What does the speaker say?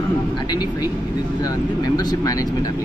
Attendify, இது வந்து membership management.